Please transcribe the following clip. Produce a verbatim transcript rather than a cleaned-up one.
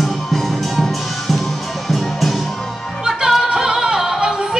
我交通。